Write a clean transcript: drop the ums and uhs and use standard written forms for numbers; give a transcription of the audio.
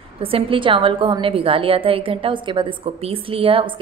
तो सिंपली चावल को हमने भिगा लिया था 1 घंटा, उसके बाद इसको पीस लिया। उसके